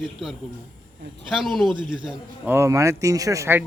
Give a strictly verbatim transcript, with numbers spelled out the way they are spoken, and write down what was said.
তৈরি করবো, সেখানে অনুমতি দিয়েছেন। ও, মানে তিনশো ষাট।